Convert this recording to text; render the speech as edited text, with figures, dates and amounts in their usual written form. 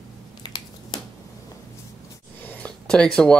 Takes a while.